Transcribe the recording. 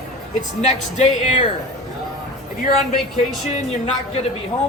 It's next day air. If you're on vacation, you're not gonna be home.